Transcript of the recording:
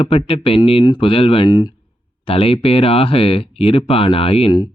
பெண்ணின் புதல்வன் தலைப்பேறாக இருப்பானாயின்.